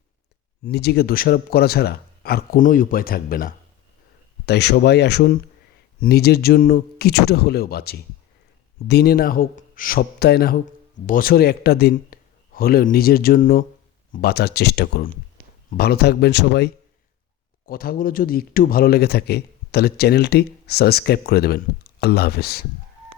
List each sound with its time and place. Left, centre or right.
0.6 s speech: left
17.7 s speech: left